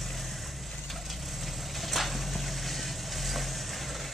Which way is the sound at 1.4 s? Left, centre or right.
Centre.